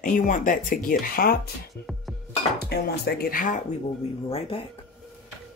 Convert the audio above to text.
And you want that to get hot. And once that get hot, we will be right back.